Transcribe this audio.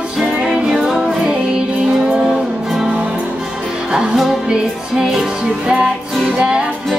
Turn your radio on. I hope it takes you back to that place.